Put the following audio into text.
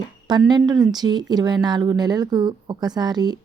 12 నుంచి 24 నెలలకు ఒకసారి.